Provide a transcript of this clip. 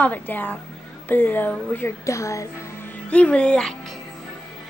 Comment down below when you're done. Leave a like.